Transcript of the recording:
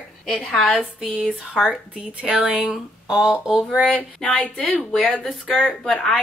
It has these heart detailing all over it. Now I did wear the skirt, but I